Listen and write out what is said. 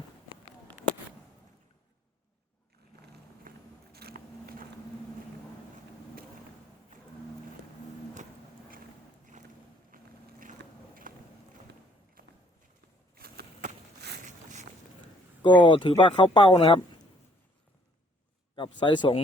ก็ถือว่าเข้าเป้านะครับ กับไซส์2